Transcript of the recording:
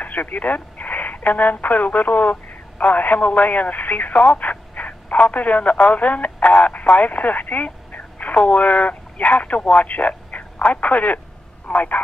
Distributed. And then put a little Himalayan sea salt. Pop it in the oven at 550 for, you have to watch it. I put it, my